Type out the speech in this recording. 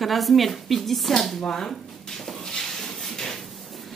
Размер 52.